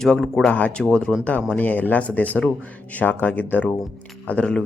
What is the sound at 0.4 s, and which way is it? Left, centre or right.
Speech, left.